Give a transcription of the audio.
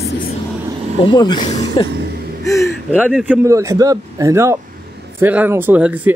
المهم غادي نكملوا الحباب هنا في غنوصلوا لهاد الفئة.